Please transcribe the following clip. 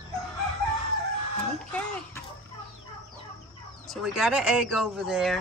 Okay. So we got an egg over there.